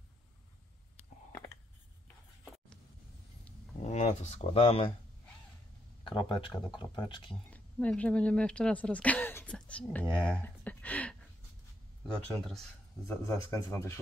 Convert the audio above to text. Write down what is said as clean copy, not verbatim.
No to składamy. Kropeczka do kropeczki. Najwyżej będziemy jeszcze raz rozkręcać. Nie. Zobaczymy teraz, zaskręcę tam tę.